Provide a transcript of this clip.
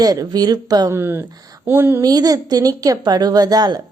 விருப்பம் உன் மீது திணிக்கப்படுவதால்.